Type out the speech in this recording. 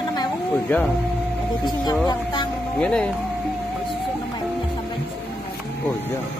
6.000. Oh iya. Jadi sing utang ngono. Ngene. Susuk 6.000 ya sampean susuk 6.000. Oh iya.